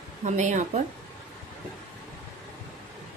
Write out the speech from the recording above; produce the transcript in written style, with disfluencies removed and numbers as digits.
हमें यहाँ पर।